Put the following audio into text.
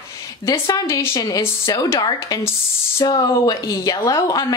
This foundation is so dark and so yellow on my